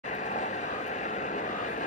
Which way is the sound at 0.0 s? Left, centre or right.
Left.